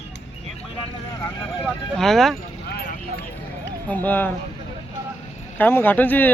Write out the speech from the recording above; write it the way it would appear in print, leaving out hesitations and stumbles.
हा का? बरं, काय मग घाटांची?